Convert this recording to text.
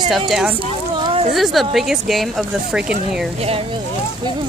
Stuff down. This is the biggest game of the freaking year. Yeah, it really is. We've been